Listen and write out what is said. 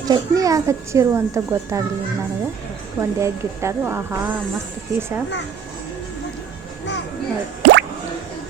ಚಟ್ನಿ ಯಾಕೆ ಹಚ್ಚಿರು ಅಂತ ಗೊತ್ತಾಗಲಿಲ್ಲ ನನಗೆ. ಒಂದು ಎಗ್ ಇಟ್ಟಾರು. ಆಹಾ, ಮಸ್ತ್ ಪೀಸ.